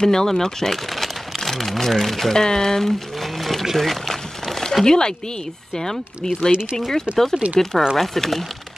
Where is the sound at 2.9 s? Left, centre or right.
Centre.